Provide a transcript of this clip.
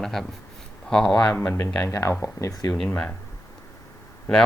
นะครับ เพราะว่ามันเป็นการแค่เอาใน field นี้มา แล้ว